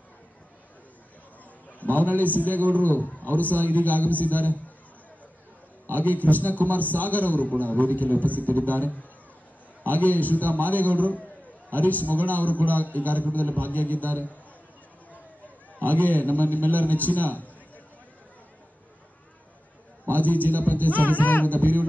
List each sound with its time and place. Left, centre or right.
1.8 s a man's voice: left
5.9 s a man's voice: left
15.8 s a man's voice: left
20.1 s a man's voice: left